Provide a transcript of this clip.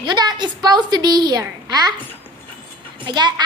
You're not supposed to be here, huh?